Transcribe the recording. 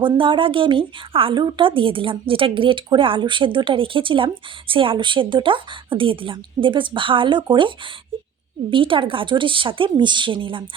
লবণ দেওয়ার আগে আমি আলুটা দিয়ে দিলাম, যেটা গ্রেট করে আলু সেদ্ধটা রেখেছিলাম সেই আলু সেদ্ধটা দিয়ে দিলাম। দিয়ে বেশ ভালো করে বিট আর গাজরের সাথে মিশিয়ে নিলাম।